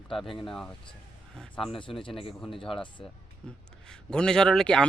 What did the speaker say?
ভেঙে নেওয়া হচ্ছে। সামনে শুনেছি নাকি ঘূর্ণিঝড় আসছে। ঘূর্ণিঝড় হলে কি?